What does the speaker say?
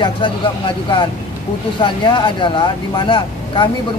Jaksa juga mengajukan putusannya adalah di mana kami.